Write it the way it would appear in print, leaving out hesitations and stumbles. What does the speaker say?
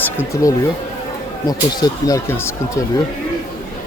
Sıkıntılı oluyor. Motosiklet binerken sıkıntı oluyor.